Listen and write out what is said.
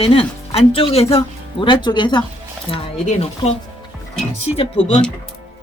는 안쪽에서 우라 쪽에서 자, 이래 놓고 시접 부분.